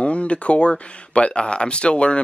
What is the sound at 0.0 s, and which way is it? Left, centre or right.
Speech, left.